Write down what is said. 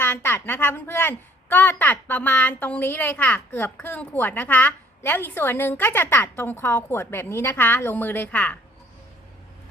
การตัดนะคะเพื่อนๆ ก็ตัดประมาณตรงนี้เลยค่ะ เกือบครึ่งขวดนะคะ แล้วอีกส่วนหนึ่งก็จะตัดตรงคอขวดแบบนี้นะคะ ลงมือเลยค่ะ